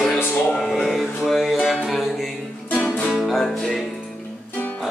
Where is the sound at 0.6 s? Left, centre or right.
Centre.